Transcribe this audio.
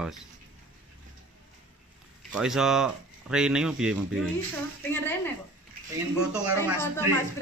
Kok iso rene piye piye? Yo iso, pengen rene kok. Pengen foto karo Mas Bre. Foto Mas.